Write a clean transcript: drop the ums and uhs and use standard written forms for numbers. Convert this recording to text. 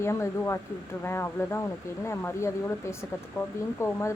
தெரியாமல் எதுவும் ஆக்கி விட்டுருவேன், அவ்வளோதான், உனக்கு என்ன மரியாதையோடு பேச கற்றுக்கோ அப்படின்னு கோவமாக.